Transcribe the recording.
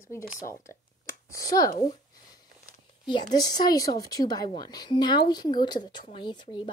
We just solved it. So, yeah, this is how you solve 2 by 1. Now we can go to the 23 by